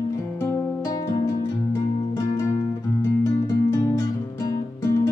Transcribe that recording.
(no speech)